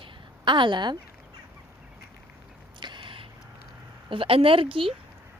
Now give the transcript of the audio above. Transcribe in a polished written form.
Ale w energii